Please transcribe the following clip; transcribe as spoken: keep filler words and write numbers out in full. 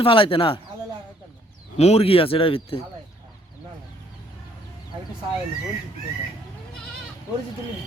ফালাইতে না, মুরগি আছে এটার ভিতরে। না না, আমি একটু।